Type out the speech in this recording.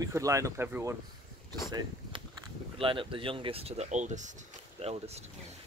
We could line up everyone, just say, we could line up the youngest to the oldest, the eldest.